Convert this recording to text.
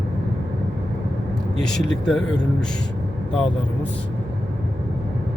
Yeşillikle örülmüş dağlarımız.